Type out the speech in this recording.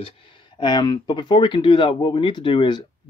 But before we can do that, what we need to do is